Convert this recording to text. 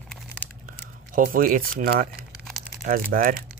Hopefully it's not as bad.